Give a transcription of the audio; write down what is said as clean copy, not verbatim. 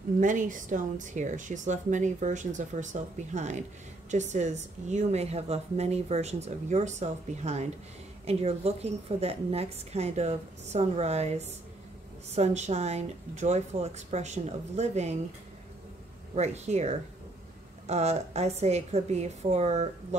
many stones here. She's left many versions of herself behind, just as you may have left many versions of yourself behind, and you're looking for that next kind of sunrise, sunshine, joyful expression of living right here. I say it could be for